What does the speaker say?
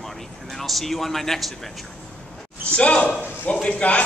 And then I'll see you on my next adventure. So, what we've got